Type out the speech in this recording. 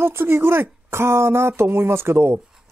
の次ぐらいかなと思いますけど。